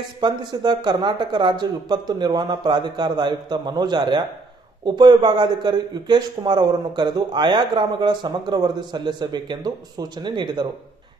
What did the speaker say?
ಸ್ಪಂದಿಸಿದ ಕರ್ನಾಟಕ ರಾಜ್ಯ ವಿಪತ್ತು ನಿರ್ವಹಣಾ ಪ್ರಾಧಿಕಾರದ ಆಯುಕ್ತ ಮನೋಜ್ ಆರ್ಯ ಉಪವಿಭಾಗಾಧಿಕಾರಿ ಯುಕೇಶ್ ಕುಮಾರ್ ಅವರನ್ನು ಕರೆದು ಆಯಾ ಗ್ರಾಮಗಳ ಸಮಗ್ರ ವರದಿ ಸಲ್ಲಿಸಬೇಕೆಂದು ಸೂಚನೆ ನೀಡಿದರು.